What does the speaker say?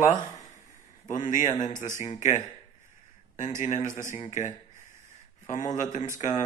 Hola, bon dia, nens de cinquè, nens i nenes de cinquè. Fa molt de temps que